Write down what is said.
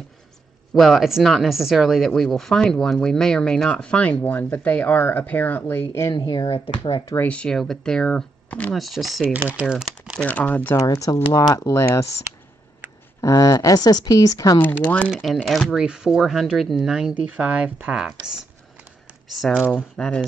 Well, it's not necessarily that we will find one. We may or may not find one, but they are apparently in here at the correct ratio. But they're, well, let's just see what their odds are. It's a lot less. SSPs come one in every 495 packs. So that is